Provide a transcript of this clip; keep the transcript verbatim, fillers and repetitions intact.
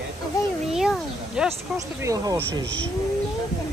Are they real? Yes, of course they're real horses.